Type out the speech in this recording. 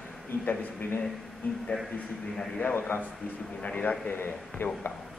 Interdisciplinaridad o transdisciplinaridad que buscamos.